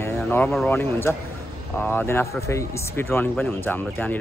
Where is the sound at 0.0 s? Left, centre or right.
Centre.